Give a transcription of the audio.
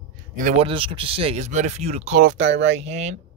And then what does the scripture say? It's better for you to cut off thy right hand.